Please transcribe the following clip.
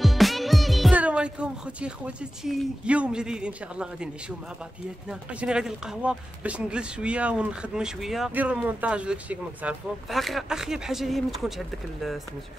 السلام عليكم خوتي خواتاتي، يوم جديد ان شاء الله غادي نعيشوا مع بعضياتنا. بقيتني غادي للقهوة باش نجلس شوية ونخدموا شوية، نديروا المونتاج وداكشي كما كتعرفوا. في الحقيقة اخيب حاجة هي ما تكونش عندك سميتو.